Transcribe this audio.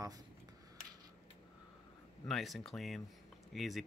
Nice and clean, easy.